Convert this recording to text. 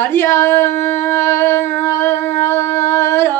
Yar.